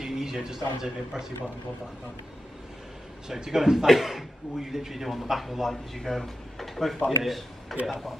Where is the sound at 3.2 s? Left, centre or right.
Centre.